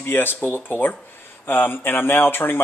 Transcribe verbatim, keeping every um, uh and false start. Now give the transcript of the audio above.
B S bullet puller, um, and I'm now turning my